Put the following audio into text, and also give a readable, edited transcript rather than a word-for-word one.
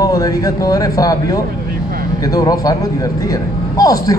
Nuovo navigatore Fabio, che dovrò farlo divertire. Osti.